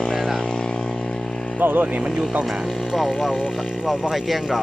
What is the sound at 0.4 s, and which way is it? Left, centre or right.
Vehicle, centre.